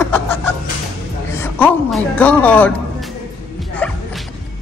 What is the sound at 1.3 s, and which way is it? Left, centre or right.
A woman's voice, centre.